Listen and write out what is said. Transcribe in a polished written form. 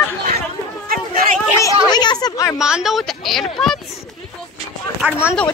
We got some Armando with the AirPods. Armando with